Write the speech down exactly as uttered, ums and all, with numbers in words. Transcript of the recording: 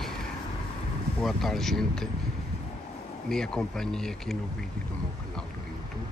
Boa tarde, gente. Me acompanhe aqui no vídeo do meu canal do YouTube.